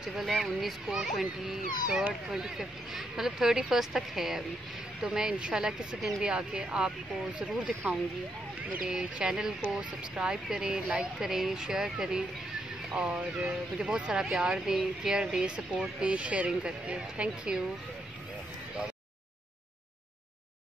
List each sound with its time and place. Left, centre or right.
0.0 s speech: centre
2.3 s speech: centre; by 8.0 s right
8.8 s speech: centre